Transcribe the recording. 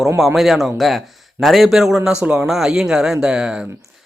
ரொம்ப அமைதியானவங்க. நிறைய பேர் கூட என்ன சொல்லுவாங்கன்னா, ஐயங்காரை இந்த